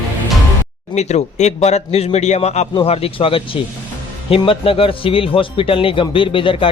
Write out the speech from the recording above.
મિત્રો, એક ભારત ન્યૂઝ મીડિયામાં આપનું હાર્દિક સ્વાગત છે. હિંમતનગર સિવિલ હોસ્પિટલની ગંભીર બેદરકારી.